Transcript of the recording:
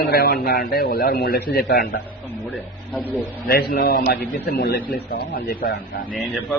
ఏమంటున్నా అంటే వాళ్ళు ఎవరు 3 లక్షలు చెప్పారంట. మూడే. రేషన్ మాకు ఇప్పిస్తే 3 లక్షలు ఇస్తాం అని చెప్పారంట. నేను చెప్పా.